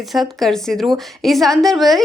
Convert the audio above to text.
ಸತ್ಕರಿಸಿದರು. ಈ ಸಂದರ್ಭದಲ್ಲಿ.